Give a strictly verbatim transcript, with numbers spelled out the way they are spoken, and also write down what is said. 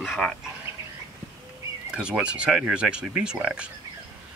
Hot. Because what's inside here is actually beeswax.